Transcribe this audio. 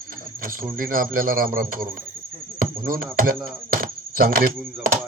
त्या सोंडीनं आपल्याला रामराम करून टाकतो. म्हणून आपल्याला चांगले गुण जपा.